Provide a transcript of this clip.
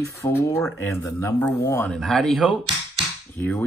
4, and the number 1. And Heidi Hope, here we